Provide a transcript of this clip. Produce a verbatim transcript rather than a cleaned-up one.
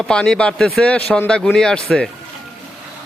পানি বাড়তেছে, সন্ধ্যা ঘনিয়ে আসছে।